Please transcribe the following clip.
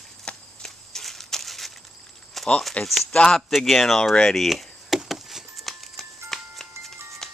Oh, it stopped again already.